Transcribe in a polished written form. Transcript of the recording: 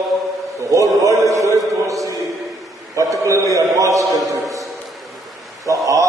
The whole world is going towards the particularly advanced countries. So ఆ